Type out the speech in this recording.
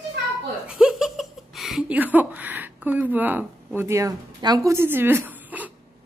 이거 거기 뭐야? 어디야? 양꼬치 집에서.